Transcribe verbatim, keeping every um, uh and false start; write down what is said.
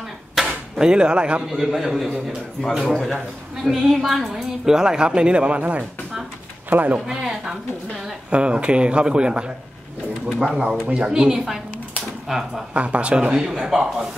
อันนี้เหลือเท่าไหร่ครับ ไม่มีบ้านหนูไม่มี เหลือเท่าไหร่ครับในนี้เหลือประมาณเท่าไหร่ ฮะ เท่าไหร่ลูก แค่สามถุงเท่านั้นแหละ เออโอเคเข้าไปคุยกันไป คนบ้านเราไม่อยาก นี่นี่ไฟตรงนี้ อ่ะป่าเชิญเลย อยู่ไหนบอกก่อน